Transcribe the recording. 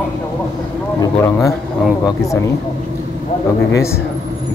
இப்படி போகிறாங்க அவங்க பாகிஸ்தானி. Okay case.